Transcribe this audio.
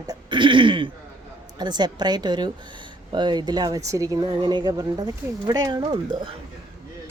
അത് സെപ്പറേറ്റ് ഒരു ഇതിലാണ് വച്ചിരിക്കുന്നത്, അങ്ങനെയൊക്കെ പറഞ്ഞിട്ട്. അതൊക്കെ എവിടെയാണോ എന്തോ.